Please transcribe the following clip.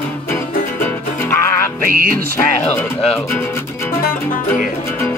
I've been saddled. Yeah.